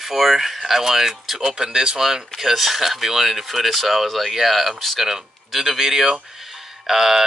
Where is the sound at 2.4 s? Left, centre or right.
Centre.